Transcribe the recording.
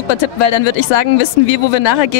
Super Tipp, weil dann würde ich sagen, wissen wir, wo wir nachher gehen.